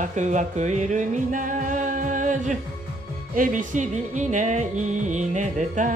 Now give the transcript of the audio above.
ワクワクイルミナージュ ABCD いいねいいね出た。